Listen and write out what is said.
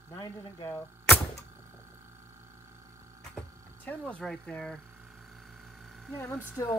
9 didn't go. 10 was right there. Yeah, and I'm still